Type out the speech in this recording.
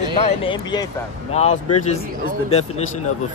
It's not in the NBA, fam. Miles Bridges is the definition of a